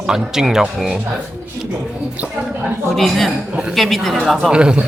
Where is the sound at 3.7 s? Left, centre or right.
Centre.